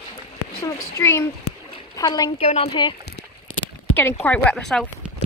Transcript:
Some extreme paddling going on here. Getting quite wet myself.